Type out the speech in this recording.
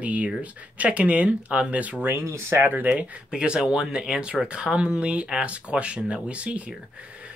Years, checking in on this rainy Saturday because I wanted to answer a commonly asked question that we see here.